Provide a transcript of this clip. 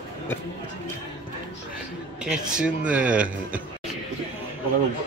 Get in there.